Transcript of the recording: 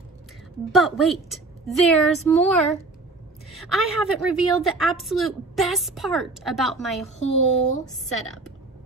But wait, there's more. I haven't revealed the absolute best part about my whole setup.